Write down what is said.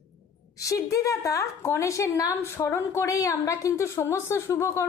সিদ্ধিদাতা গণেশের নাম স্মরণ করেই আমরা কিন্তু সমস্ত শুভকর্ম।